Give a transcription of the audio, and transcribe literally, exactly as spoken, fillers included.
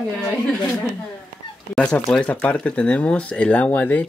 Raza, por esta parte tenemos el agua de